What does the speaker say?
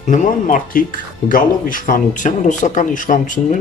Նման մարդիկ գալով իշխանության, ռուսական իշխանությունները